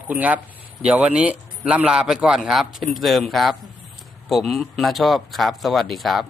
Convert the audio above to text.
คุณครับ เดี๋ยววันนี้ล่ำลาไปก่อนครับ เช่นเดิมครับ ผมนาชอบครับ สวัสดีครับ